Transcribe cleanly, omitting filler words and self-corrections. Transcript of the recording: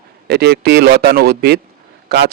এটি একটি লতানো উদ্ভিদ। কাঁচা।